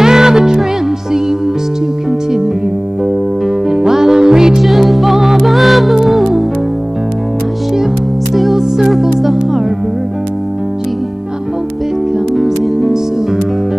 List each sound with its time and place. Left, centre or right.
0.0 s music: centre
3.4 s music: centre
4.6 s music: centre
7.7 s music: centre
12.4 s music: centre